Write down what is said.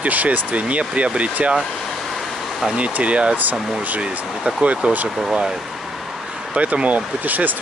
Путешествие не приобретя, они теряют саму жизнь. И такое тоже бывает. Поэтому путешествие.